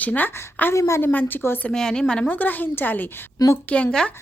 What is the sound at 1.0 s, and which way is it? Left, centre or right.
Speech, left.